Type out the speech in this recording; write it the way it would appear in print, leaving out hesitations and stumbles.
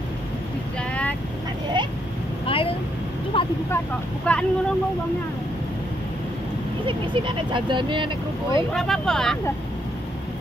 Dicek. Ayo cuma dibuka tok. Bukaan ngono-ngono wonge. Isi-isi nek jajane nek kerupuk. Ora apa-apa ah.